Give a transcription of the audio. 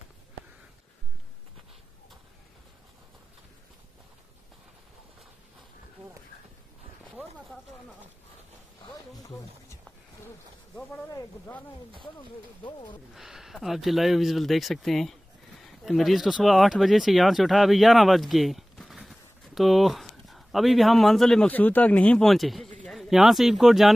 आप जो live visual देख सकते हैं कि मरीज़ को सुबह 8 बजे से यहाँ से उठा, अभी 11 बज गए, तो अभी भी हम मंजिल मकसूद तक नहीं पहुँचे। यहाँ से ईबकोट जाने।